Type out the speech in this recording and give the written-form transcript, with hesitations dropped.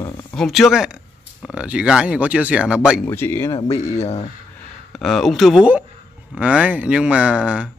Hôm trước ấy, chị gái thì có chia sẻ là bệnh của chị ấy là bị ung thư vú. Đấy, nhưng mà.